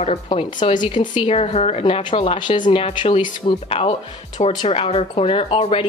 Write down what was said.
Point. So as you can see here, her natural lashes naturally swoop out towards her outer corner already.